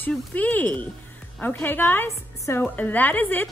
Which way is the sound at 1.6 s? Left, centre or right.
Left.